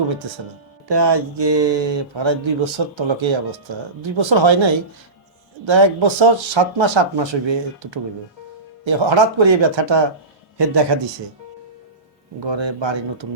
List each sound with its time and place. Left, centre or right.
0.9 s speech: right
12.4 s speech: right